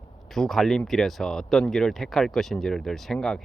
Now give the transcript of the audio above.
두 갈림길에서 어떤 길을 택할 것인지를 늘 생각해.